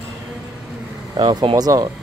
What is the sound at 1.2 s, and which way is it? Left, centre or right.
Speech, right.